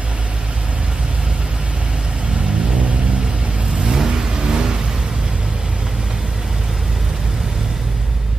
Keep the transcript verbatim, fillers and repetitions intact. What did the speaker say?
(no speech)